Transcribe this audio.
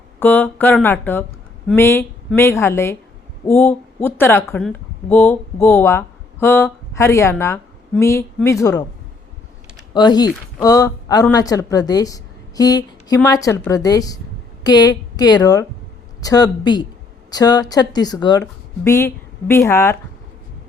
क कर्नाटक, मे मेघालय, उ उत्तराखंड, गो गोवा, ह हरियाणा, मी मिझोरम. अहि अ अरुणाचल प्रदेश, हि हिमाचल प्रदेश, के केरळ, छ बी, छ छत्तीसगड, बी बिहार.